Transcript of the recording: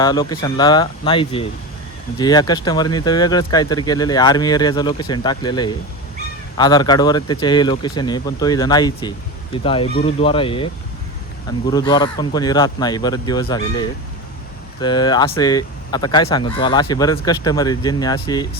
लोकेशनला नाहीच आहे. म्हणजे या कस्टमरनी तर वेगळंच काहीतरी केलेलं आहे. आर्मी एरियाचं लोकेशन टाकलेलं आहे. आधार कार्डवर त्याचे हे लोकेशन आहे, पण तो इथं नाहीच आहे. इथं आहे गुरुद्वारा आहे एक आणि गुरुद्वारात पण कोणी राहत नाही, बरेच दिवस झालेले आहेत. तर असे आता काय सांगू तुम्हाला, असे बरेच कस्टमर आहेत ज्यांनी अशी.